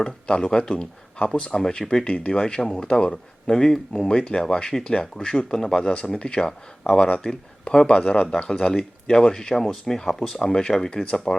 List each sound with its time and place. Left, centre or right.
0.0 s speech: left